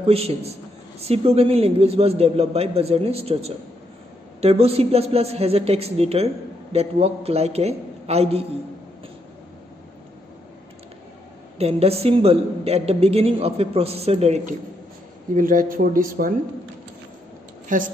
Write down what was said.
Questions. C programming language was developed by Bjarne Stroustrup. Turbo C++ has a text editor that works like a IDE. Then the symbol at the beginning of a processor directive. You will write for this one. Has.